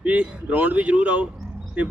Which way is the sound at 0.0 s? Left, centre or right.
Right.